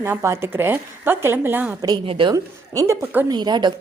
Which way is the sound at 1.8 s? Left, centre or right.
Right.